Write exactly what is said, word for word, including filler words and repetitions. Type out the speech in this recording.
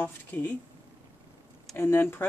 Key and then press.